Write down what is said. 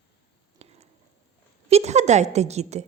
Відгадайте, діти,